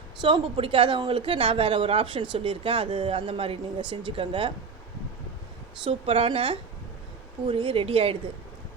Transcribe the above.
சோம்பு பிடிக்காதவங்களுக்கு நான் வேறு ஒரு ஆப்ஷன் சொல்லியிருக்கேன், அது அந்த மாதிரி நீங்கள் செஞ்சுக்கோங்க. சூப்பரான பூரி ரெடி ஆகிடுது.